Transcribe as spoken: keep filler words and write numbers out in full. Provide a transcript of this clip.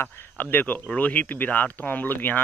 अब देखो रोहित विराट तो हम लोग यहाँ।